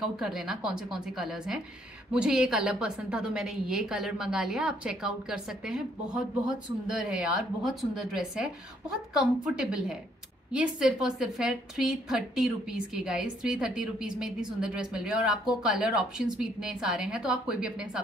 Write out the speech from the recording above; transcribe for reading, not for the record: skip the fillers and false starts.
Out कर लेना कौन से कौन से कलर्स हैं। मुझे ये कलर पसंद था तो मैंने ये कलर मंगा लिया, आप चेकआउट कर सकते हैं। बहुत बहुत सुंदर है यार, बहुत सुंदर ड्रेस है, बहुत कंफर्टेबल है। ये सिर्फ और सिर्फ है 330 रुपीज़ की गाइस। 330 रुपीज़ में इतनी सुंदर ड्रेस मिल रही है और आपको कलर ऑप्शंस भी इतने सारे हैं, तो आप कोई भी अपने हिसाब